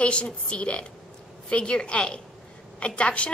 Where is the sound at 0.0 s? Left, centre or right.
Left.